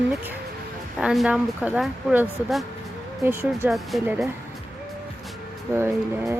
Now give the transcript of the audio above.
Benden bu kadar. Burası da meşhur caddeleri. Böyle.